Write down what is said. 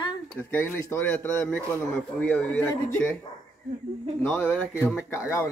Es que hay una historia detrás de mí cuando me fui a vivir a Quiché. No, de veras que yo me cagaba.